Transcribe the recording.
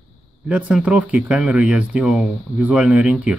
Для центровки камеры я сделал визуальный ориентир.